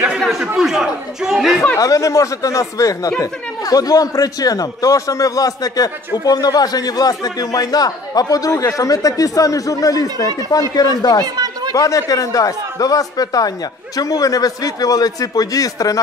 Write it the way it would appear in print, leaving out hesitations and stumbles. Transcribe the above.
А ви не можете нас вигнати. По двом причинам. Того, що ми власники, уповноважені власників майна, а по-друге, що ми такі самі журналісти, як і пан Керендась. Пане Керендась, до вас питання. Чому ви не висвітлювали ці події з 13